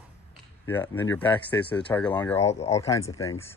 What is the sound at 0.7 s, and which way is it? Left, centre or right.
Speech, centre.